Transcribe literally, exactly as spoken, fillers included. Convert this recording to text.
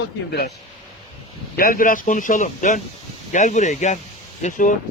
Bakayım biraz. Gel biraz konuşalım. Dön. Gel buraya gel. Cesur.